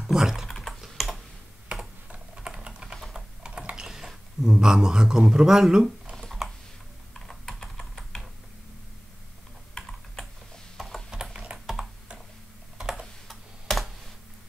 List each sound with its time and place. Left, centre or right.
0.0 s typing: centre
0.5 s typing: centre
2.0 s typing: centre
3.0 s typing: centre
3.4 s typing: centre
3.8 s speech: centre
6.2 s typing: centre
7.2 s computer keyboard: centre
11.1 s a sound: centre
11.5 s computer keyboard: centre
12.7 s typing: centre
13.3 s tick-tock: centre